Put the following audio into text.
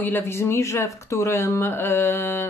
Ile w Izmirze, w którym